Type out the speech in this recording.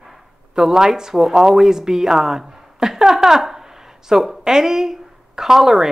The lights will always be on. So any coloring.